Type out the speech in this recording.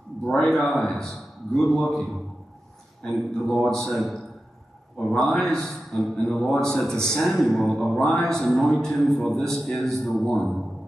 Bright eyes, good looking. And the Lord said, "Arise," and the Lord said to Samuel, "Arise, anoint him, for this is the one."